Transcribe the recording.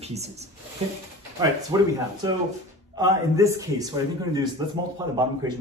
Pieces. Okay. All right, so what do we have? So in this case, what I think we're gonna do is let's multiply the bottom equation.